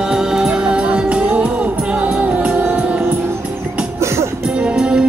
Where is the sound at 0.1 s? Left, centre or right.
Centre.